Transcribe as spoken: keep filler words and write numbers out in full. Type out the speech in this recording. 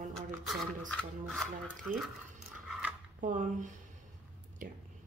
One or the Genders one most likely. Um, yeah.